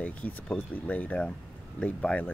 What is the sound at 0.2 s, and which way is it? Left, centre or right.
Speech, left.